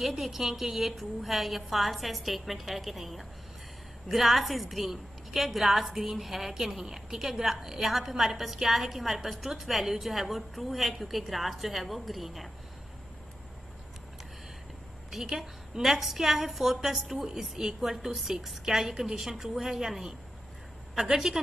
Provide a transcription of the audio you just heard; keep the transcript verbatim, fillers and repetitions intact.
ये देखें कि ये ट्रू है या फॉल्स है, स्टेटमेंट है कि नहीं है। Grass is green, ठीक है, ग्रास ग्रीन है कि नहीं है, ठीक है। यहाँ पे हमारे पास क्या है कि हमारे पास ट्रुथ वैल्यू जो है वो ट्रू है क्योंकि ग्रास जो है वो ग्रीन है, ठीक है। नेक्स्ट क्या है, four plus two is equal to six, क्या ये कंडीशन ट्रू है या नहीं। अगर ये।